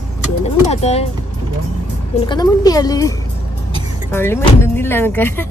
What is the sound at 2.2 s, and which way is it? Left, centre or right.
Speech, centre.